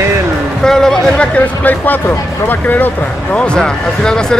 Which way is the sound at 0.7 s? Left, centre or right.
Centre.